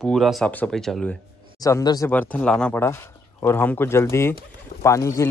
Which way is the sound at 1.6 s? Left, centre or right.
Centre.